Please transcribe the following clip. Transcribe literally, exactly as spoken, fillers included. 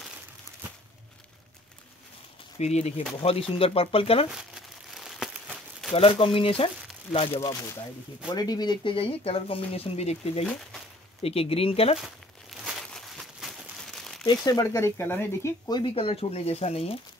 फिर ये देखिए बहुत ही सुंदर purple colour, colour combination लाजवाब होता है। देखिए क्वालिटी भी देखते जाइए, कलर कॉम्बिनेशन भी देखते जाइए। एक एक ग्रीन कलर, एक से बढ़कर एक कलर है। देखिए कोई भी कलर छोड़ने जैसा नहीं है।